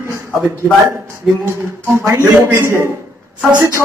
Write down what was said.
अब दीवार रिमूव कीजिए। सबसे।